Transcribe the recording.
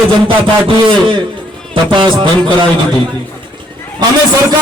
જનતા પાર્ટીએ તપાસ બંધ કરાવી દીધી. અમે સરકાર.